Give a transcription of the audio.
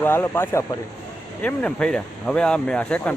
હાલો પાછા ફરી, એમને એમ ફર્યા. હવે આ મેં સેકન્ડ.